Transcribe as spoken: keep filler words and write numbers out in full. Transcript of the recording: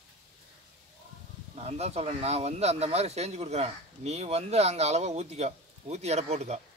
நான் தான் சொல்கிறேன், நான் வந்து அந்த மாதிரி செஞ்சு கொடுக்குறேன். நீ வந்து அங்கே அளவாக ஊற்றிக்கோ, ஊற்றி எடை போட்டுக்கோ.